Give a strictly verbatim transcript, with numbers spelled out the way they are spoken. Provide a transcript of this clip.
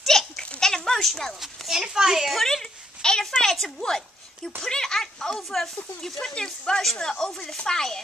Stick, and then a marshmallow. And a fire. You put it and a fire and some wood. You put it on over. You put the marshmallow over the fire.